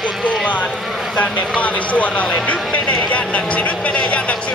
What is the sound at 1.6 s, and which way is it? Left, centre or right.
A man's voice, left.